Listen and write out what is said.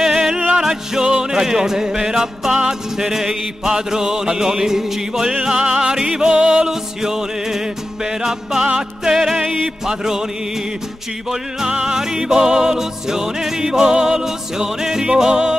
La ragione per abbattere i padroni, ci vuole la rivoluzione per abbattere i padroni, ci vuole la rivoluzione, rivoluzione, rivoluzione.